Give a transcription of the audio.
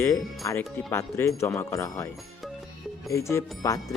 আরেকটি পাত্রে জমা করা হয়। এই যে পাত্রে।